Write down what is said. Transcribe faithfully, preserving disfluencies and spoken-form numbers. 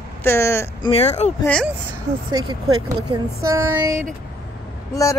The mirror opens. Let's take a quick look inside. Leather.